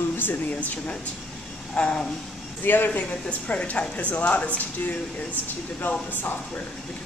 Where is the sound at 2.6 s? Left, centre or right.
Left.